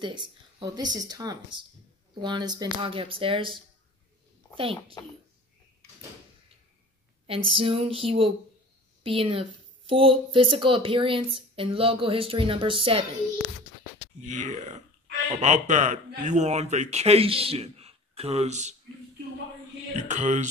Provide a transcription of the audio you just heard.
This. Oh, this is Thomas, the one that's been talking upstairs. Thank you. And soon he will be in a full physical appearance in local history number 7. Yeah. About that, we were on vacation because.